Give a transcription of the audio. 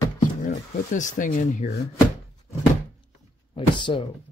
So we're going to put this thing in here like so.